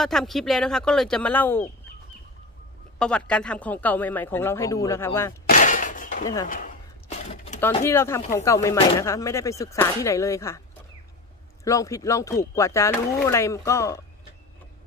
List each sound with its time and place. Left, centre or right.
0.0 s speech: centre
3.0 s speech: centre
5.5 s a sound: left
7.8 s speech: centre
11.6 s speech: centre